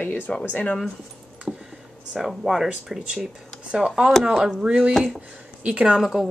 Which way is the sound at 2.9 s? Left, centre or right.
Right.